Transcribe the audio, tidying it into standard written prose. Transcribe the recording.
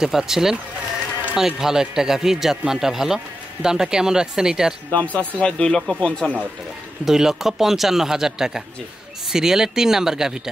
পাচ্ছিলেন অনেক ভালো একটা গাভী, জাতমানটা ভালো। দামটা কেমন রাখছেন এটার? দাম চাচ্ছি ভাই 2,55,000 টাকা। 2,55,000 টাকা। জি। সিরিয়ালের 3 নাম্বার গাভীটা।